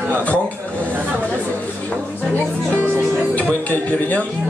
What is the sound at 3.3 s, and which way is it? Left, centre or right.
Music, left.